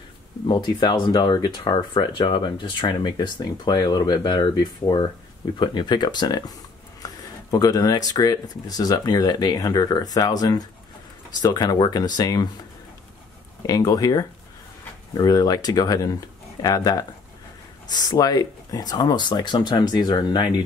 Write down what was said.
Multi-thousand-dollar guitar fret job. I'm just trying to make this thing play a little bit better before we put new pickups in it. We'll go to the next grit. I think this is up near that 800 or 1,000. Still kind of working the same angle here. I really like to go ahead and add that slight, it's almost like sometimes these are 90